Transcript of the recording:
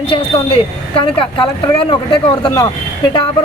చేస్తుంది. కనుక కలెక్టర్ గారిని ఒకటే కోరుతున్నాం, పిఠాపురం.